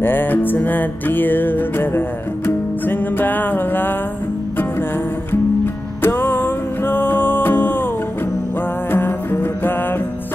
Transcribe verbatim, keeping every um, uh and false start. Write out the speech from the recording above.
That's an idea that I sing about a lot, and I don't know why I forgot it.